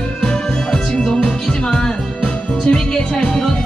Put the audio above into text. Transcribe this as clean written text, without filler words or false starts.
지금 너무 웃기지만 재밌게 잘 들어주세요.